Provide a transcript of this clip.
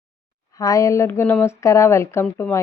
Hi, ಎಲ್ಲರಿಗೂ ನಮಸ್ಕಾರ. Welcome to my